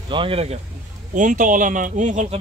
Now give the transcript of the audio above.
Jahongir aka, 10 ta olaman, 10 xil qilib.